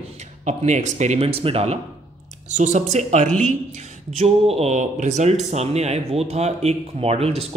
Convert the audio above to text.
अपने एक्सपेरिमेंट्स में डाला। सो सबसे अर्ली जो रिजल्ट सामने आए वो था एक मॉडल जिसको